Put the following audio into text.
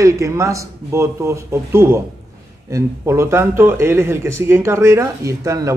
El que más votos obtuvo. Por lo tanto, él es el que sigue en carrera y está en la